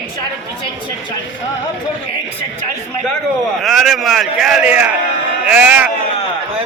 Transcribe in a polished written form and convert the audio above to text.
138, 140, 140. अरे माल क्या लिया?